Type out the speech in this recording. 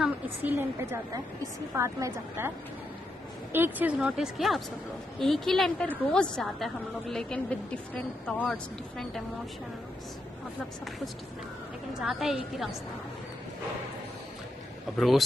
हम इसी लेन पे जाता है, इसी पाथ में जाता है। एक चीज़ नोटिस किया आप सब लोग, एक ही लाइन पे रोज़ जाता है हम लोग, लेकिन with different thoughts, different emotions, मतलब सब कुछ डिफरेंट, लेकिन जाता है एक ही रास्ता। अब रोज।